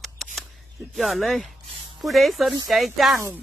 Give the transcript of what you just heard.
สุดยอดเลย ผู้ใดสนใจจ้าง